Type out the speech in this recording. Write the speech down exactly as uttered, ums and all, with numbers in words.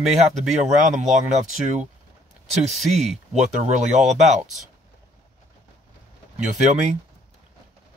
May have to be around them long enough to, to see what they're really all about. You feel me?